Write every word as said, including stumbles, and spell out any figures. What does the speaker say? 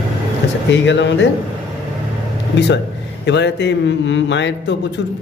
আচ্ছা, এই গেল আমাদের বিষয়। এবারেতে মায়ের তো প্রচুর।